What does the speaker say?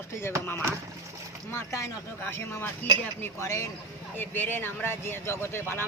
নষ্ট হয়ে যাবে মামা, মাথায় নষ্ট আসে মামা, কি যে আপনি করেন। এ বেরেন আমরা যে জগতে পালাম।